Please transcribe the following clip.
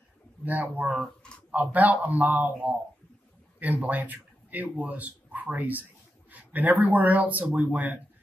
that were about a mile long in Blanchard. It was crazy. And everywhere else that we went,